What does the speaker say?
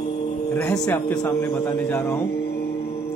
रहस्य आपके सामने बताने जा रहा हूं।